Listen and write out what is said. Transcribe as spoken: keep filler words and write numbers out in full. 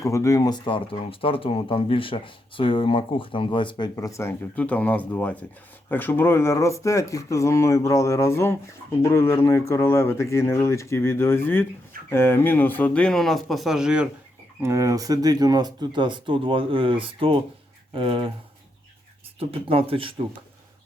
Годуємо стартовим. В стартовому там більше соєвої макухи, там двадцять п'ять відсотків. Тут у нас двадцять відсотків. Так що бройлер росте, ті, хто за мною брали разом у бройлерної королеви, такий невеличкий відеозвіт. Е, мінус один у нас пасажир. Е, сидить у нас тут сто два, е, сто, е, сто п'ятнадцять штук.